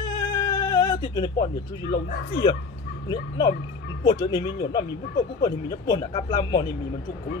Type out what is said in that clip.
Thì tụi này bọn này chú ý lâu gì à? Nó bộ cho này mình nhỏ nó mình bút bút bút này mình nó buồn là cắp làm mòn này mình chú cũng.